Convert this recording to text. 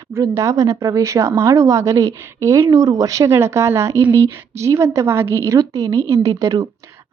ಬೃಂದಾವನ ಪ್ರವೇಶ ಮಾಡುವಾಗಲೇ 700 ವರ್ಷಗಳ ಕಾಲ ಇಲ್ಲಿ ಜೀವಂತವಾಗಿ ಇರುತ್ತೇನೆ ಎಂದಿದ್ದರು.